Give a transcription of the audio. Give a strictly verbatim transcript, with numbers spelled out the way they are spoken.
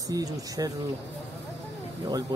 سی رو چهل رو.